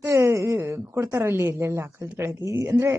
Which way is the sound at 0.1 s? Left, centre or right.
Right.